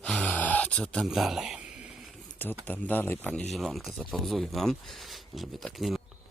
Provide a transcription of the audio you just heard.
Co tam dalej? Co tam dalej, panie Zielonka? Zapauzuję wam, żeby tak nie.